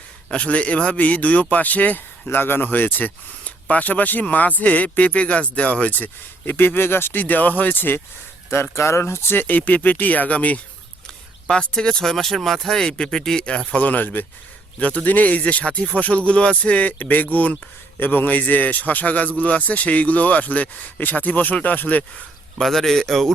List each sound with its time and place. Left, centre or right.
0.3 s speech: left
8.7 s speech: left
9.3 s speech: left
11.0 s speech: centre
13.7 s speech: left
17.0 s speech: left
22.6 s speech: centre